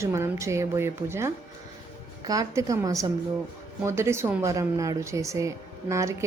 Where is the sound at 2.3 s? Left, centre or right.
Centre.